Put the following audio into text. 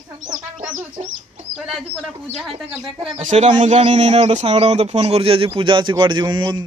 ସକାଳୁ ଗାଧଉଛୁ, କହିଲେ ଆଜି ପୁରା ପୂଜା ହେଇତା ବେକରେ। ସେଇଟା ମୁଁ ଜାଣିନି ନା। ଗୋଟେ ସାଙ୍ଗଟା ମତେ ଫୋନ କରୁଛି, ଆଜି ପୂଜା ଅଛି, କୁଆଡ଼େ ଯିବୁ? ମୁଁ।